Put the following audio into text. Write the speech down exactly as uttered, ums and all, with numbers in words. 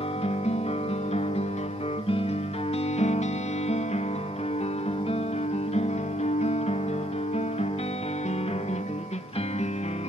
(no speech)